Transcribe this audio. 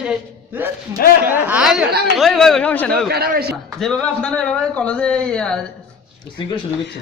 ওই ওই সমস্যা নেই। যেভাবে আপনারা এভাবে কলেজে শুরু করছে।